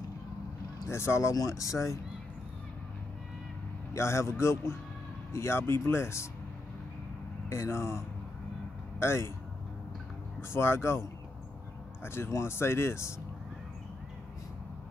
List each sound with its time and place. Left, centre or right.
0.8 s speech: left
3.9 s speech: left
7.4 s speech: left
9.0 s speech: left
10.5 s speech: left